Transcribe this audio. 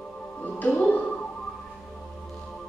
Вдох.